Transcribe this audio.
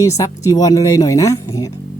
ซักจีวรอะไรหน่อยนะอย่างเงี้ย